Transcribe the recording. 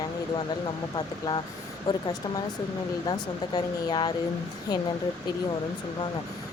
எதுவாக இருந்தாலும் நம்ம பார்த்துக்கலாம். ஒரு கஷ்டமான சூழ்நிலையில் தான் சொந்தக்காரங்க யார் என்னன்றது தெரிய வரும்னு சொல்லுவாங்க.